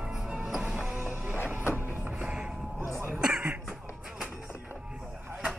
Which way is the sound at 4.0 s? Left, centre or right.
Centre.